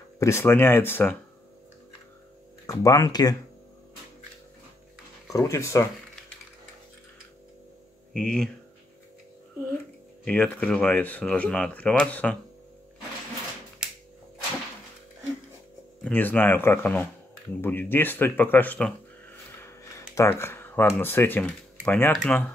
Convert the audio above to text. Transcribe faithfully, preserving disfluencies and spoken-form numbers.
Прислоняется к банке, крутится и, и, и открывается. Должна открываться. Не знаю, как оно будет действовать пока что. Так, ладно, с этим понятно.